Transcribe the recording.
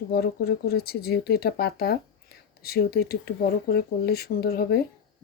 বড় করে করেছি, যেহেতু এটা পাতা সেহেতু একটু একটু বড় করে করলেই সুন্দর হবে।